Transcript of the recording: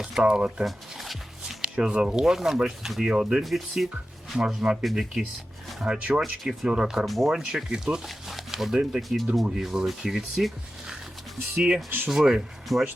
Ставити що завгодно. Бачите, тут є один відсік, можна під якісь гачочки, флюрокарбончик, і тут один такий другий великий відсік. Всі шви, бачите,